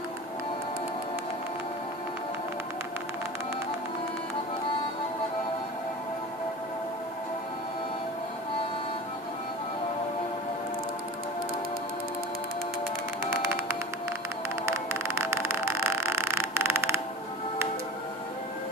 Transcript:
(no speech)